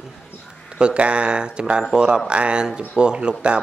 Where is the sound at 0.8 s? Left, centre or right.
Right.